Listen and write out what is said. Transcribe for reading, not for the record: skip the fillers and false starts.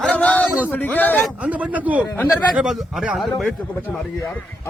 अंदर बैठ ना तू. अंदर बैठ. ए, बाजू. अरे, अंदर बैठ, तेरे को बच्चे मारेंगे यार.